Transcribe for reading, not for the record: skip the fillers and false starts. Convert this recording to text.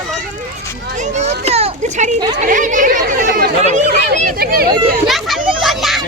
ছাড়ি।